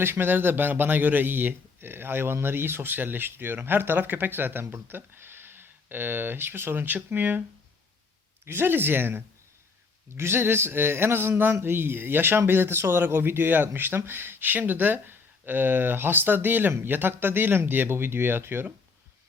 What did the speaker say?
Sosyalleşmeleri de bana göre iyi. Hayvanları iyi sosyalleştiriyorum. Her taraf köpek zaten burada. Hiçbir sorun çıkmıyor. Güzeliz yani. Güzeliz. En azından yaşam belirtisi olarak o videoyu atmıştım. Şimdi de hasta değilim, yatakta değilim diye bu videoyu atıyorum.